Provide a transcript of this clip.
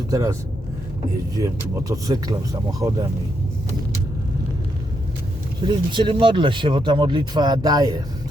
Teraz jeździłem tu motocyklem, samochodem i... Czyli modlę się, bo ta modlitwa daje.